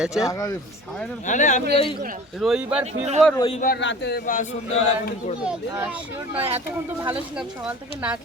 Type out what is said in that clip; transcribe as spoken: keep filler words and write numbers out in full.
আরে আমি এই রবিবার ফিরবো, রবিবার রাতে বা সন্ধ্যাবেলা ফোন করবো। শিওর নয়, এতক্ষণ তো ভালো ছিলাম, সকাল থেকে না।